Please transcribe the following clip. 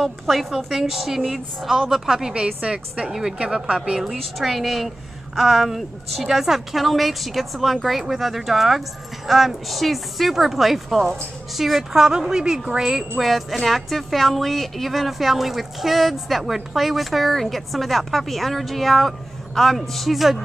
Playful things. She needs all the puppy basics that you would give a puppy. Leash training. She does have kennel mates. She gets along great with other dogs. She's super playful. She would probably be great with an active family, even a family with kids that would play with her and get some of that puppy energy out. She's